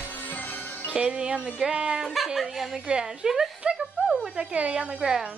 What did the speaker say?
Kitty on the ground, kitty on the ground. She looks like a fool with that kitty on the ground.